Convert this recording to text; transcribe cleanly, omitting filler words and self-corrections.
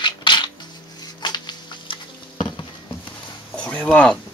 これは。